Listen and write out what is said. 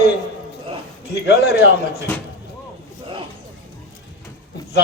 थिगळ रे आमचे.